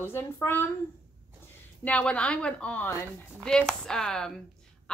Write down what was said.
From. Now, when I went on this,